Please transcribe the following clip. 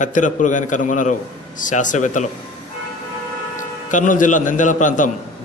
కత్తెర పురుగని కనుగొన్నారు శాస్త్రవేత్తలు. కర్నూలు జిల్లా నంద్యాల ప్రాంతం.